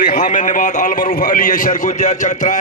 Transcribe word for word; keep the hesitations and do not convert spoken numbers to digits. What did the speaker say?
Hamid Nawaz Al मरूफ Ali Ashar Gujjar Chak.